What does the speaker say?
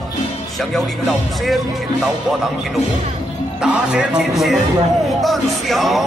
想要领导先天道华堂天路，大仙金仙不胆小。